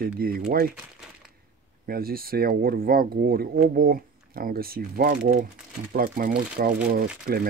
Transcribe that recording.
DIY. Mi-a zis să iau ori Wago, ori Obo. Am găsit Wago, îmi plac mai mult că au cleme.